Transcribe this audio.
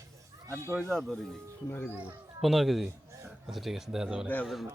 আমি তো ওই যা ধরিনি। 15 কেজি। আচ্ছা ঠিক আছে, দেখা যাবে না।